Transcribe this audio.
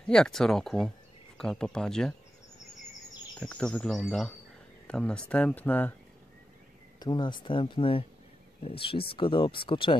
Jak co roku w Kalpapadzie. Tak to wygląda. Tam następne. Tu następny. Jest wszystko do obskoczenia.